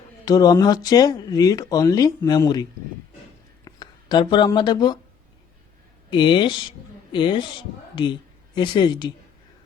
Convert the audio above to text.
তো রম হচ্ছে read only memory. তারপর আমরা দেখব SSD।